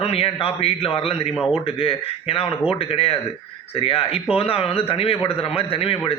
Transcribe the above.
ஏன் டாப் 8ல் வரலன்னு தெரியுமா ஓட்டுக்கு? ஏன்னா அவனுக்கு ஓட்டு கிடையாது. சரியா? இப்போ வந்து அவன் வந்து தனிமைப்படுத்துகிற மாதிரி தனிமைப்படுத்தி.